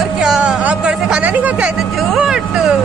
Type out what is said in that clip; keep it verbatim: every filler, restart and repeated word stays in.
क्या आप घर से खाना नहीं खा के आए थे? झूठ।